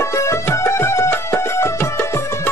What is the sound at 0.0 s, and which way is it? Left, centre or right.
Music, left.